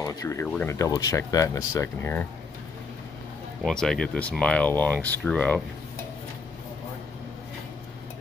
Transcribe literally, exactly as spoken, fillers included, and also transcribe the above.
Going through here, we're gonna double check that in a second here. Once I get this mile long screw out.